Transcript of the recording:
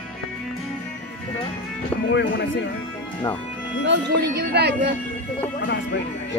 I'm worried when I say, right? No. No, Jordy, give it back, bro. I'm not spraying.